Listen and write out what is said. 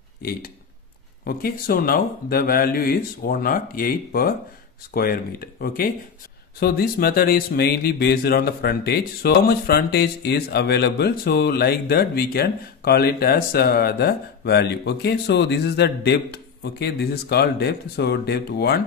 8. Okay, so now the value is 108 per square meter. Okay, so this method is mainly based on the frontage. So how much frontage is available, so like that we can call it as the value. Okay, so this is the depth. Okay, this is called depth. So depth 1.